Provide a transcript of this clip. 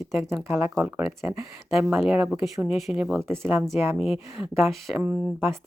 একজন খালা কল করেছেন। তাই মালিয়ার আব্বুকে শুনিয়ে শুনিয়ে বলতেছিলাম যে আমি ঘাস বাছতে।